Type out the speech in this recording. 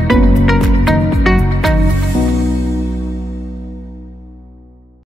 (no speech)